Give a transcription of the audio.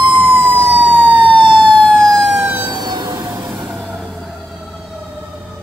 (no speech)